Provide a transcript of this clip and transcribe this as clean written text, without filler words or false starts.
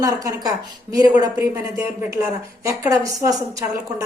కనుక మీరు కూడా ప్రియమైన దేవుని బిడ్డలారా, ఎక్కడ విశ్వాసం చడలకుండా.